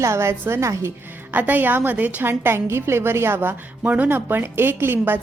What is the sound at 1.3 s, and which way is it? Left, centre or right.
Speech, right.